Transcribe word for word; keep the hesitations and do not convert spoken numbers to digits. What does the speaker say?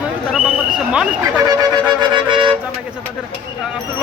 তারা বাংলাদেশের মানুষ তাদের পক্ষে দাঁড়াবে বলে জানা গেছে। তাদের আহ, আপনার।